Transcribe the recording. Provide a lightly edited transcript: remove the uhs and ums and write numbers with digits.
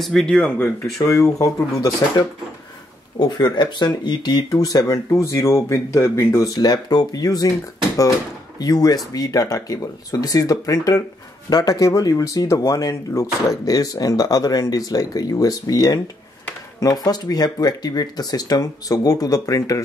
This video I'm going to show you how to do the setup of your Epson ET2720 with the Windows laptop using a USB data cable. So this is the printer data cable. You will see the one end looks like this and the other end is like a USB end. Now first we have to activate the system. So go to the printer.